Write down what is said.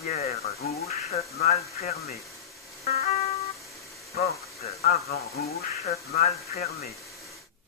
Gauche mal fermée. Porte avant gauche mal fermée.